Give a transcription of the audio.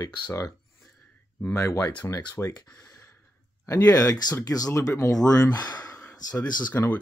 So may wait till next week. And yeah, it sort of gives a little bit more room. So this is going to